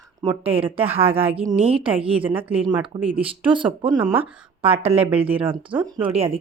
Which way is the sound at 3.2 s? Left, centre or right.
Right.